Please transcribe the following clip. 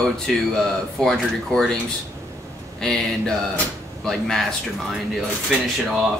To 400 Recordings and like mastermind it, like finish it off.